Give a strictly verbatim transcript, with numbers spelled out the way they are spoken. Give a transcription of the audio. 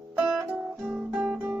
(no speech)